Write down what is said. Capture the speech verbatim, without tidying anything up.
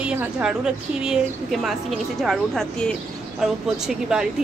यहाँ झाड़ू रखी हुई है क्योंकि मासी यहीं से झाड़ू उठाती है, और वो पोछे की बाल्टी।